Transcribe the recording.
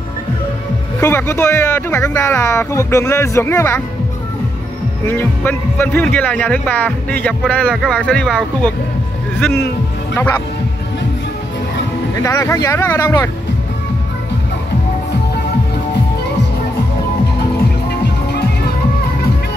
Khu vực của tôi trước mặt chúng ta là khu vực đường Lê Duẩn các bạn. Bên phía bên kia là nhà thờ Bà, đi dọc vào đây là các bạn sẽ đi vào khu vực Dinh Độc Lập. Hiện tại là khán giả rất là đông rồi.